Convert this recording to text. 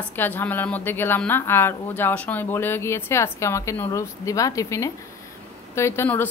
আজকে আর ঝামেলার মধ্যে গেলাম না। আর ও যাওয়ার সময় বলেও গিয়েছে আজকে আমাকে নুডলস দিবা টিফিনে। তো এই তো নুডলস।